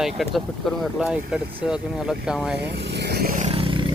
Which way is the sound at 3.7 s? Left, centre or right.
Right.